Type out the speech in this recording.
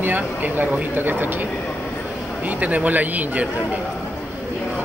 Que es la rojita que está aquí. Y tenemos la ginger también.